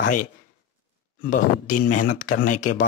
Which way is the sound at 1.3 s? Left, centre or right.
Left.